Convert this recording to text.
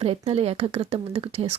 ప్రయత్నాలు ఏకాగ్రత ముందుకు